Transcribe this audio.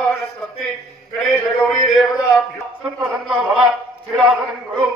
స్వస్తి గణేశ గౌరీ దేవతాభ్యో సుప్రసన్నో భవ. స్థిరాసనం కురు.